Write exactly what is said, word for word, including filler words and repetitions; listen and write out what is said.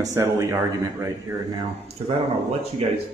Settle the argument right here and now, because I don't know what you guys.